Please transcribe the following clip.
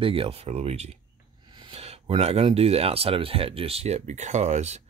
Big L for Luigi. We're not going to do the outside of his hat just yet because